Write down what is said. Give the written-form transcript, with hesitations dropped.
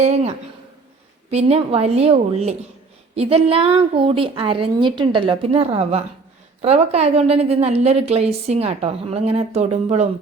തേങ്ങ, പിന്നെ വലിയ ഉള്ളി, ഇതെല്ലാം കൂടി അരഞ്ഞിട്ടുണ്ടല്ലോ. പിന്നെ റവ ഒക്കെ ആയതുകൊണ്ട് തന്നെ ഇത് നല്ലൊരു ഗ്ലേസിങ് ആട്ടോ. നമ്മളിങ്ങനെ തൊടുമ്പോഴും.